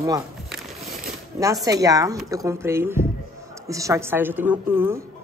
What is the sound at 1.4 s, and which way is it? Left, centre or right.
A woman's voice, centre.